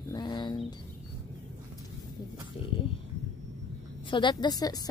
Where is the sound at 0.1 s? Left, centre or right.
Centre.